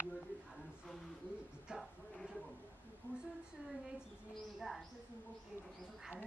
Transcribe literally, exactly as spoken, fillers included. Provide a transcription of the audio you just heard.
이어질 가능성이 있다. 저는 이렇게 봅니다. 보수층의 지지가 안철수 후보께 이제 계속 가는.